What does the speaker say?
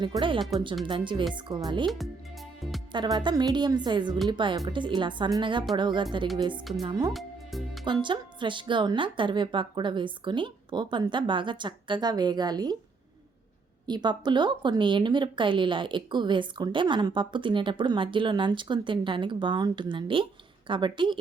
కూడా ఇలా కొంచెం దంచి వేసుకోవాలి. తర్వాత మీడియం సైజు ఉల్లిపాయ ఒకటి ఇలా సన్నగా పొడవుగా తరిగి వేసుకుందాము. కొంచెం ఫ్రెష్గా ఉన్న కరివేపాకు కూడా వేసుకుని పోపంతా బాగా చక్కగా వేగాలి. ఈ పప్పులో కొన్ని ఎండుమిరపకాయలు ఇలా ఎక్కువ వేసుకుంటే మనం పప్పు తినేటప్పుడు మధ్యలో నంచుకొని తినడానికి బాగుంటుందండి. కాబట్టి.